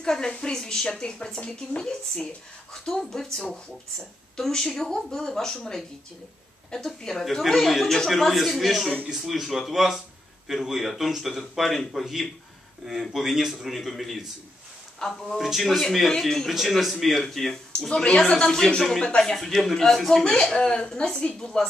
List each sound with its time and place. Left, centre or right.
0.0 s speech: centre
6.9 s speech: centre
12.8 s speech: centre
15.0 s speech: centre
15.3 s speech: centre
16.2 s speech: centre
17.8 s speech: centre